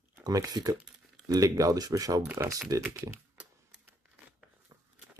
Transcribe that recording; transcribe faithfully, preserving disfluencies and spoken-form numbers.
Como é que fica legal. Deixa eu fechar o braço dele aqui.